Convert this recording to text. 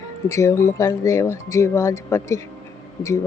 జీవము గల దేవ, జీవాధిపతి.